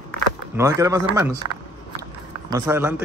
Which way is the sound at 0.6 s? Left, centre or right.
Centre.